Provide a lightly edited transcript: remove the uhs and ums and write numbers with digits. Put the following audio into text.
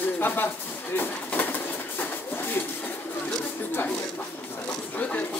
Пам-пам. Ти. Що ти?